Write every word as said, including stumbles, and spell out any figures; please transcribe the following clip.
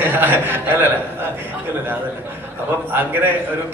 അല്ലല്ല, ഇല്ലല്ല, അതല്ല. അപ്പം അങ്ങനെ ഒരു.